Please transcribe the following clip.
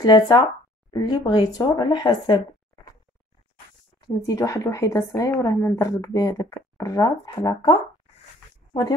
3 اللي بغيتو على حسب. نزيد واحد الوحيدة صغيرة هنا ندرق بها داك الراس بحال هكا. غادي.